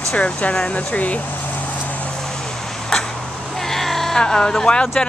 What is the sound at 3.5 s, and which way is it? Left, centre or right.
Vehicle, centre.